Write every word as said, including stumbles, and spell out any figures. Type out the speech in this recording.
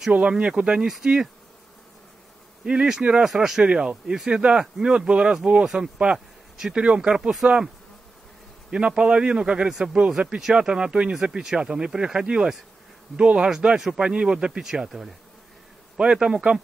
Пчелам некуда нести, и лишний раз расширял. И всегда мед был разбросан по четырем корпусам, и наполовину, как говорится, был запечатан, а то и не запечатан. И приходилось долго ждать, чтобы они его допечатывали. Поэтому